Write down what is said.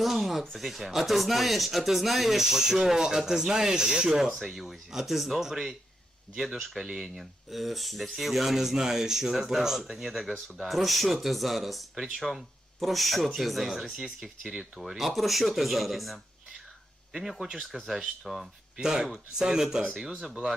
Так. Смотрите, А ти знаєш, що, а ти знаєш, що Советском Союзе добрый дедушка Ленин для всей Я не Украины знаю, що создал это недогосударство. Про що ти зараз? Причем Про що ти активно из зараз? Российских территорий. А про що ти зараз? Исключительно. Ты мне хочешь сказать, что в период Советского саме так. Союза была